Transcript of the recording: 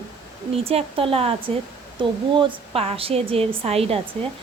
নিচে একতলা আছে, তবুও পাশে যে সাইড আছে।